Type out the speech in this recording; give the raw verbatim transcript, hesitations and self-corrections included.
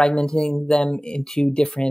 Fragmenting them into different